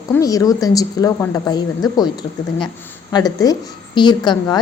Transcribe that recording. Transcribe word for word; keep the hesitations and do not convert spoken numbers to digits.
இருபத்தஞ்சி கிலோ கொண்ட பை வந்து போயிட்டுருக்குதுங்க. அடுத்து பீர்க்கங்காய்.